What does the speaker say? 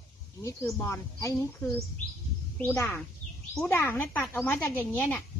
นี่คือบอลไอ้นี่คือ ภูด่าง ภูด่างเนี่ยตัดออกมาจากอย่างเงี้ยเนี่ย